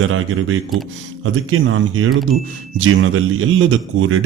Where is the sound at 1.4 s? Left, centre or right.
Right.